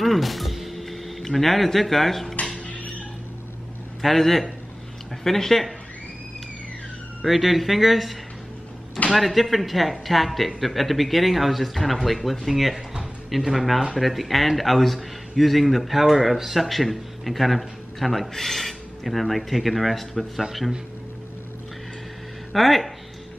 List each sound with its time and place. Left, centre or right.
0.0 s music: centre
2.6 s a sound: left
4.0 s speech: centre
7.2 s speech: centre
22.5 s speech: centre